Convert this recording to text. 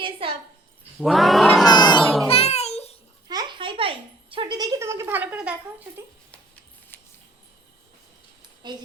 সব। হ্যাঁ, high by. ছোটি, দেখি তোমাকে ভালো করে দেখাও ছোটি। এই যে।